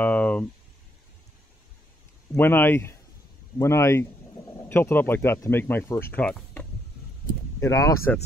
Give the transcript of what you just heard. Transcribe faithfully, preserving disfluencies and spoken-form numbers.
Um, when I, when I tilt it up like that to make my first cut, it offsets.